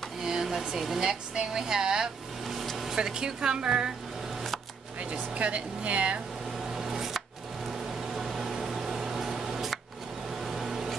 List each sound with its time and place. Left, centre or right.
0.2 s speech: centre
2.4 s a sound: centre
3.0 s a woman's voice: centre
5.1 s speech: right
6.7 s a sound: centre
8.1 s microwave oven: centre
10.4 s vehicle: centre